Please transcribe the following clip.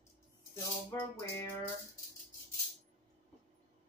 Silverware.